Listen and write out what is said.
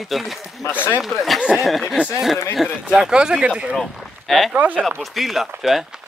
Ma sempre, devi sempre mettere. La cosa che ti... Però. Eh? C'è la postilla. Cioè?